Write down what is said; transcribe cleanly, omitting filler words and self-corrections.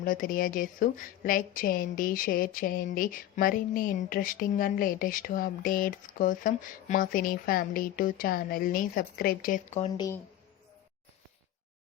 తెలియజేస్తూ లైక్ చేయండి, షేర్ చేయండి. మరిన్ని interesting and latest updates కోసం మా సినీ ఫ్యామిలీ 2 ఛానల్ని సబ్స్క్రైబ్ చేసుకోండి.